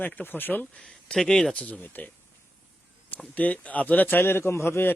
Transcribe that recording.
একটা ফসল থেকেই যাচ্ছে জমিতে। আপনারা চাইলে এরকমভাবে।